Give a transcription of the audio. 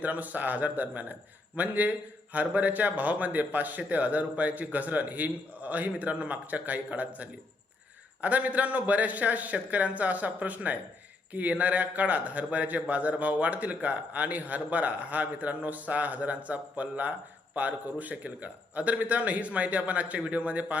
मित्रांनो 6000 दरम्यान आहेत. म्हणजे हरभऱ्याच्या भावामध्ये 500 ते 1000 रुपयाची घसरण ही मित्रांनो मागच्या काही काळात झाली. आता मित्रांनो, बऱ्याचशा शेतकऱ्यांचा असा प्रश्न आहे की येणाऱ्या काळात हरभऱ्याचे बाजारभाव वाढतील का आणि हरभरा हा मित्रांनो 6000चा पल्ला पार करू शकेल का? तर मित्रांनो, हीच माहिती आपण आजच्या व्हिडिओमध्ये पाहणार.